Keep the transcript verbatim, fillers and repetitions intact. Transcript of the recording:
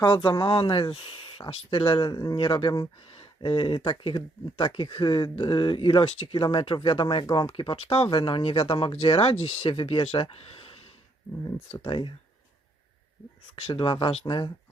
Chodzą one, aż tyle nie robią y, takich, takich y, ilości kilometrów, wiadomo, jak gołąbki pocztowe, no nie wiadomo, gdzie Radziś się wybierze. Więc tutaj skrzydła ważne.